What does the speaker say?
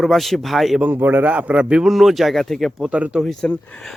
প্রবাসী ভাই এবং বোনেরা, আপনারা বিভিন্ন জায়গা থেকে প্রতারিত হয়েছেন।